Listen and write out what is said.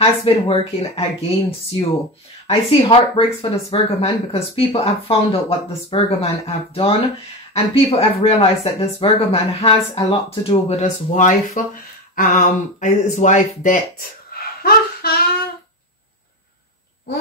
Has been working against you. I see heartbreaks for this Virgo man because people have found out what this Virgo man have done, and people have realized that this Virgo man has a lot to do with his wife debt. Ha ha.